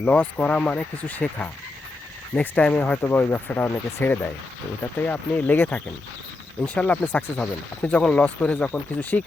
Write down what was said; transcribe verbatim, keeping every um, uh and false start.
Loss করা মানে কিছু শেখা। নেক্সট টাইমে হয়তো বা ওই ব্যবসাটা অনেকে ছেড়ে দেয়, তো ওটাতে আপনি লেগে থাকেন, ইনশাল্লাহ আপনি সাকসেস হবেন। আপনি যখন লস করে যখন কিছু শিখ।